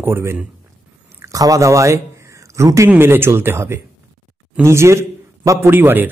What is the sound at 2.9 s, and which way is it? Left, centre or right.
A man's voice, right.